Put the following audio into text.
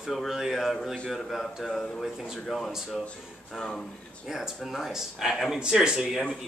Feel really, really good about the way things are going. So, yeah, it's been nice. I mean, seriously, I mean,